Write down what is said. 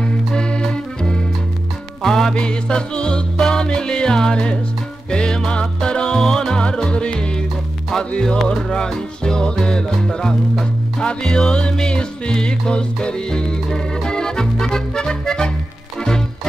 Avisa a sus familiares que mataron a Rodrigo. Adiós, rancho de las Trancas, adiós, mis hijos queridos.